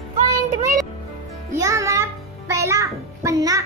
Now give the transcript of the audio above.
Point में यह हमारा पहला पन्ना।